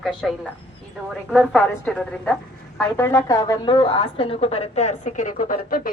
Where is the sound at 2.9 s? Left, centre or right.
Left.